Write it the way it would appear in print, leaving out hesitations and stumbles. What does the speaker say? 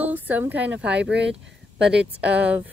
Some kind of hybrid, but it's of